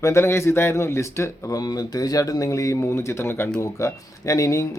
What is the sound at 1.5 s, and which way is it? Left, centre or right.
Speech, left.